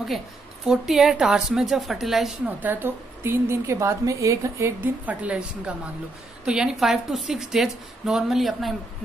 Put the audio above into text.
Okay, 48 hours में जब fertilisation होता है तो 3 दिन के बाद में एक दिन फर्टिलाइजेशन का मान लो, तो यानी 5 to 6 days normally अपना।